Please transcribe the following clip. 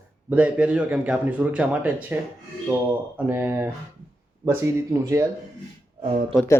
બધાએ પહેરજો, કેમ કે આપની સુરક્ષા માટે જ છે. તો અને બસ એ રીતનું છે આજ. તો અત્યારે.